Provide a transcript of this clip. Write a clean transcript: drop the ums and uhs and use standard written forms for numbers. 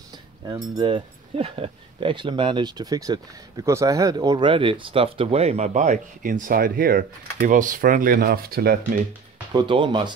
And yeah, we actually managed to fix it because I had already stuffed away my bike inside here. He was friendly enough to let me put all my